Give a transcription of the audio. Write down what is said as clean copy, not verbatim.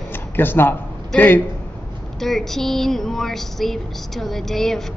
Guess not. Okay. 13 more sleeps till the day of